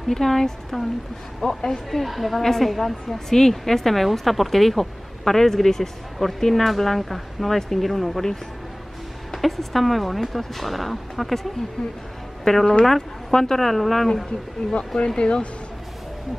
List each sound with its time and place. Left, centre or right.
0.1 s a woman's voice: centre
9.3 s a woman's voice: centre
12.4 s speech: centre
15.0 s speech: left